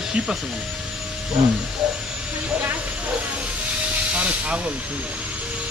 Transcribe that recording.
Sheep আছে মনে হয়। আরে ছাগল।